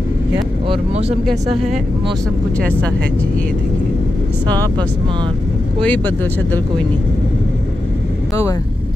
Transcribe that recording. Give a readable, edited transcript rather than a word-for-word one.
क्या और मौसम कैसा है? मौसम कुछ ऐसा है जी, ये देखिए साफ आसमान, कोई बदल शदल कोई नहीं। वो है।